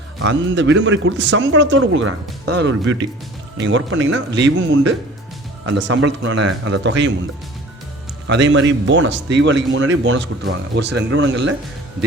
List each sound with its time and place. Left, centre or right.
0.2 s a man's voice: right
8.3 s speech: right